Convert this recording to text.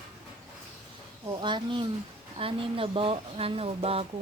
O anim. Anim na ba, ano, bagong.